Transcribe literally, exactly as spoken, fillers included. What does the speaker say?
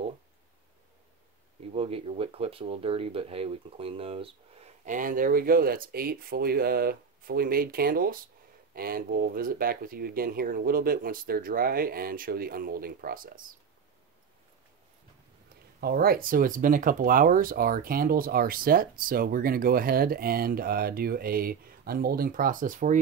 You will get your wick clips a little dirty, but hey, we can clean those. And there we go. That's eight fully, uh, fully made candles. And we'll visit back with you again here in a little bit once they're dry and show the unmolding process. All right, so it's been a couple hours. Our candles are set, so we're gonna go ahead and uh, do a unmolding process for you.